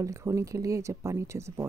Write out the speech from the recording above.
होने के लिए। जब पानी अच्छे से बॉईल।